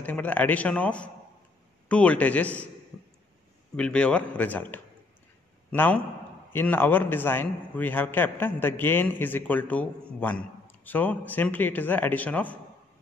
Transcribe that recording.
Nothing but the addition of two voltages will be our result. Now in our design we have kept the gain is equal to 1. So simply it is the addition of